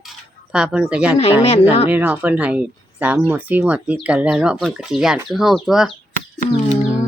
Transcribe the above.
พระเพิ่นก็ย้านตายคือกันเด้เนาะ เพิ่นให้สามงวดสี่งวดติดกันแล้วเนาะ เพิ่นก็สิย้านคือเฮาตั๊ว